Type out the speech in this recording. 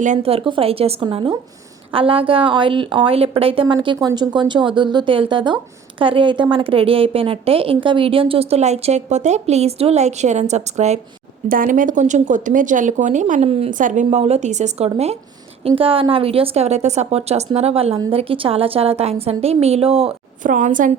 తేలేంత వరకు ఫ్రై చేసుకున్నాను. అలాగా ఆయిల్ ఎప్పుడైతే మనకి కొంచెం కొంచెం వదులుతూ తేలుతుందో కర్రీ అయితే మనకి రెడీ అయిపోయినట్టే. ఇంకా వీడియోని చూస్తూ లైక్ చేయకపోతే please do like, share and subscribe. దాని మీద కొంచెం కొత్తిమీర చల్లుకొని మనం సర్వింగ్ బౌల్లో తీసేసుకోవడమే. ఇంకా నా వీడియోస్కి ఎవరైతే సపోర్ట్ చేస్తున్నారో వాళ్ళందరికీ చాలా చాలా thanks అండి. మీలో ఫ్రాన్స్ అంటే